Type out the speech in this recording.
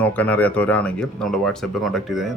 നോക്കാൻ അറിയാത്തവരാണെങ്കിൽ നമ്മുടെ വാട്സാപ്പിൽ കോൺടാക്ട് ചെയ്ത് കഴിഞ്ഞാൽ.